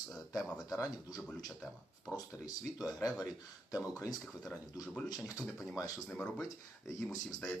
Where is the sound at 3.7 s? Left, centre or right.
Left.